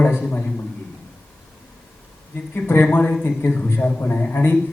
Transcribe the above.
अशी माझी मुलगी आहे. जितकी प्रेमळ आहे तितकीच हुशार पण आहे आणि.